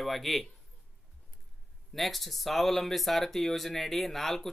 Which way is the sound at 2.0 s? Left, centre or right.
Centre.